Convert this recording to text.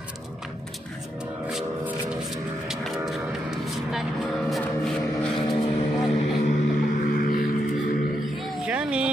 Johnny.